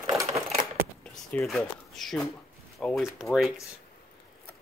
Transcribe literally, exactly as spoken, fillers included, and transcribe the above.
To steer the chute always breaks.